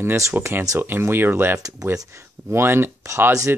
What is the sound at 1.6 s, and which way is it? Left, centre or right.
Speech, right.